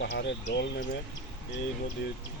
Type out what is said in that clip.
পাহাড়ের ঢল নেমে এই নদীর।